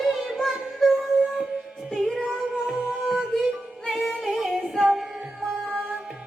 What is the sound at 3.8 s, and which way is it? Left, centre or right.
Female singing, centre.